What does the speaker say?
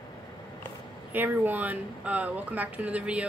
Hey everyone, welcome back to another video.